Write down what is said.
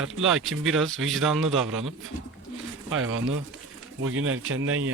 Lakin biraz vicdanlı davranıp hayvanı bugün erkenden.